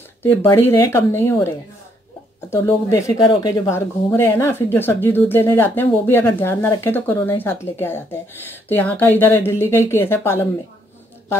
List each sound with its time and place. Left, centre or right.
0.2 s a woman's voice: centre
2.5 s a woman's voice: centre